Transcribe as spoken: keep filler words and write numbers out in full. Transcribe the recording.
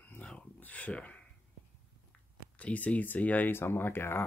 No, T C C A, something like that.